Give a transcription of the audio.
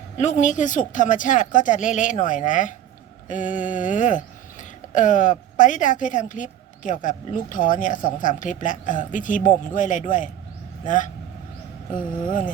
ลูกนี้คือสุกธรรมชาติก็จะเละๆหน่อยนะ เออ ปาริดาเคยทำคลิปเกี่ยวกับลูกท้อเนี่ย2-3คลิปแล้ววิธีบ่มด้วยอะไรด้วย นะ เออเนี่ย